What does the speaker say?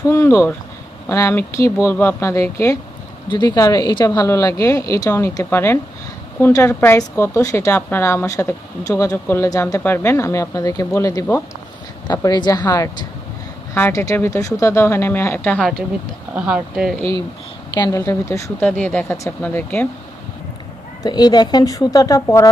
সুন্দর, মানে আমি কি বলবো আপনাদেরকে। যদি কারো এটা ভালো লাগে এটাও নিতে পারেন। কোনটার প্রাইস কত সেটা আপনারা আমার সাথে যোগাযোগ করলে জানতে পারবেন, আমি আপনাদেরকে বলে দিব। তারপরে এই যে হার্ট, এটার ভিতর সুতা দেওয়া হয়নি, আমি একটা হার্টের এই ক্যান্ডেলটার ভিতর সুতা দিয়ে দেখাচ্ছি আপনাদেরকে। তো এই দেখেন সুতাটা পরার।